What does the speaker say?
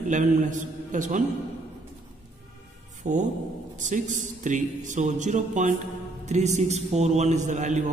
11 plus 1, 4, 6, 3. So 0.3641 is the value.